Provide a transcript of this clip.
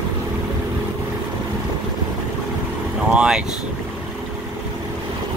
Nice.